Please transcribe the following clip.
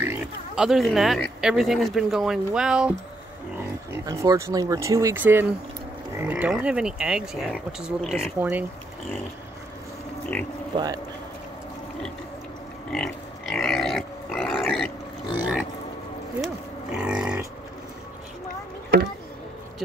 Other than that, everything has been going well. Unfortunately, we're 2 weeks in and we don't have any eggs yet, which is a little disappointing. But yeah.